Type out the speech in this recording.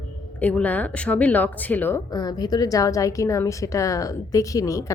এগুলা সবই লক ছিল, ভেতরে যাওয়া যায় কিনা আমি সেটা দেখিনি।